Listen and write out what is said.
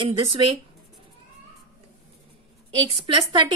In this way. X plus 30.